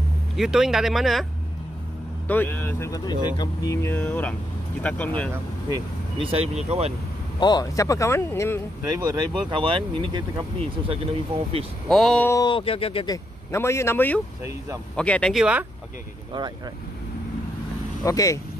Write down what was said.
You towing dari mana? Ah? Towing. Saya bukan tu, saya company punya orang. Kita punya. Ni saya punya kawan. Oh, siapa kawan? Ni Driver, driver kawan. Ini kereta company. So saya kena inform office. Oh, okay. Nama you, nama you? Saya Izam. Okay, thank you ah. Okay. Alright. Okay.